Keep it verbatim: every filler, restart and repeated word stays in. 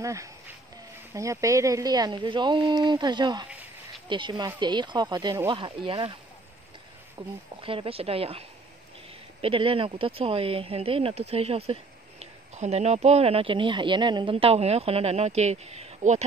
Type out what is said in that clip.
Nè nó nhà bé đây liền nó giống ta cho để mà xỉa ít khó khó tiền quá hả ý nè cũng cũng khi là bé sẽ đây ạ. Bé đây liền nó cũng tốt rồi hiện thế nó tốt rồi sao chứ còn nó bố là nó cho nên hả ý nè nó tao tao hả còn nó là nó chơi.